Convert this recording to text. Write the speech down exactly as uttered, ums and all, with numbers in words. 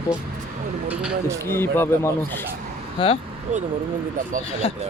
কীভাবে মানুষ, হ্যাঁ।